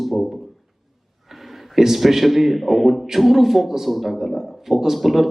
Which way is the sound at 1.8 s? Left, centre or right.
Centre.